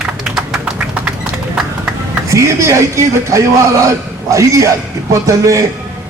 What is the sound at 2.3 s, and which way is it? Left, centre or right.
A man's voice, right.